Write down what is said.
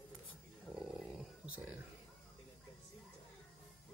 Oh, susah ya.